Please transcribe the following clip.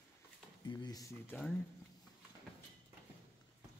Y visitar.